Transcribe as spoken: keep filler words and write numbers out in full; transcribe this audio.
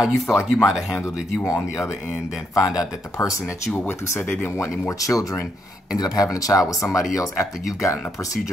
How you feel like you might have handled it if you were on the other end and find out that the person that you were with who said they didn't want any more children ended up having a child with somebody else after you've gotten a procedure.